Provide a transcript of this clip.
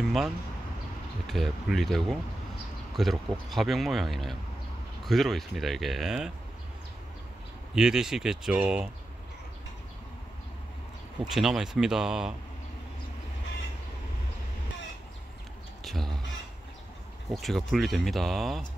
만 이렇게 분리되고 그대로 꼭 화병 모양이네요. 그대로 있습니다. 이게 이해되시겠죠? 꼭지 남아 있습니다. 자, 꼭지가 분리됩니다.